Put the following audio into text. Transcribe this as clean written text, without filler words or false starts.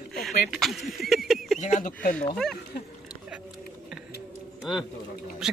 Opet. Sing ngantuk kan, loh.